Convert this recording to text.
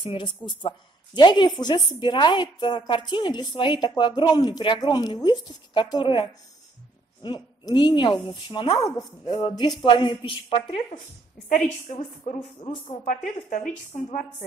Мир искусства, Дягилев уже собирает картины для своей такой огромной, преогромной выставки, которая, ну, не имела, в общем, аналогов, 2500 портретов, историческая выставка русского портрета в Таврическом дворце.